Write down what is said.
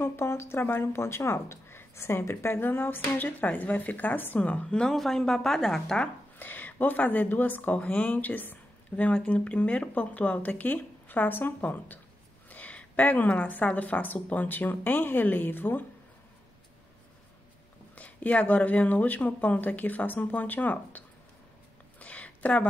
Ponto, trabalho um pontinho alto. Sempre pegando a alcinha de trás, vai ficar assim, ó, não vai embabadar, tá? Vou fazer duas correntes, venho aqui no primeiro ponto alto aqui, faço um ponto. Pego uma laçada, faço o pontinho em relevo. E agora, venho no último ponto aqui, faço um pontinho alto. Trabalho.